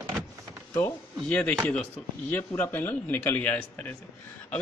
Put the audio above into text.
तो ये देखिए दोस्तों, ये पूरा पैनल निकल गया है इस तरह से। अब।